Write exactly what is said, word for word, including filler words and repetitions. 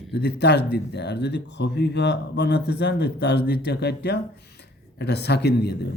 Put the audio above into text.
যদি তাসদিদ দেয়। আর যদি খফিফা বানাতে চান তাহলে তাসদিদটা কাটিয়া একটা সাকিন দিয়ে দেবেন।